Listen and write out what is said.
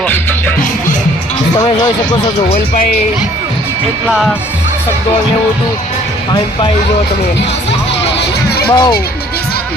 તમે જોઈ શકો છો, જો ઓલપાઈ એટલા સગડોળ ને એવું હતું. આમ પાઈ જો તમે બહુ.